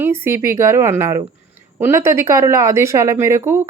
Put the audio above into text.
CP గారు అన్నారు. ఉన్నతాధికారుల ఆదేశాల మేరకు.